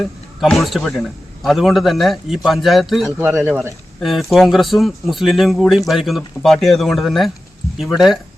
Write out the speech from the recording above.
Communist പാർട്ടിയാണ്. അതുകൊണ്ട് തന്നെ ഈ പഞ്ചായത്ത് കോൺഗ്രസും മുസ്ലിം ലീഗും കൂടി ഭരിക്കുന്ന പാർട്ടി ആയതുകൊണ്ട് തന്നെ ഇവിടെ.